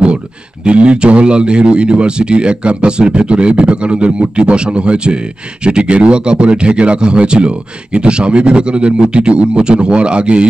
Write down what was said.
দিল্লির জওহরলাল নেহেরু ইউনিভার্সিটির এক ক্যাম্পাসের ভেতরে বিবেকানন্দের মূর্তি বসানো হয়েছে। সেটি গেরুয়া কাপড়ে ঢেকে রাখা হয়েছিল, কিন্তু স্বামী বিবেকানন্দের মূর্তিটি উন্মোচন হওয়ার আগেই।